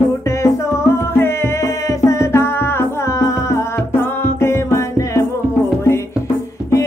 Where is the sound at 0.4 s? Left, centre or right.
Left.